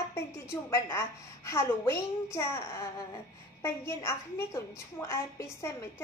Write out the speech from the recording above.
เป็นที่จุ่มบัน Halloween ចា បញ្ញអស់គ្នាក៏ឈ្មោះអាពិសេសមែន។